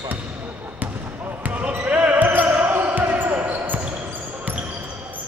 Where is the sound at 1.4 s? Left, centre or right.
Right.